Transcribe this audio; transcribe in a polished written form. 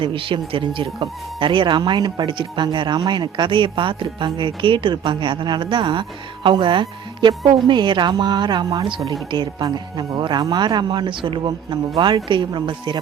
விஷயம் தெரிஞ்சிருக்கும். நிறைய ராமாயணம் படிச்சிருப்பாங்க, ராமாயண கதையை பார்த்துருப்பாங்க, கேட்டிருப்பாங்க. அதனால தான் அவங்க எப்போவுமே ராமா ராமான்னு சொல்லிக்கிட்டே இருப்பாங்க. நம்ம ராமா ராமான்னு சொல்லுவோம், நம்ம வாழ்க்கையும் ரொம்ப சிறப்பாக.